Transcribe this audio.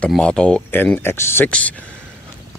The model NX6.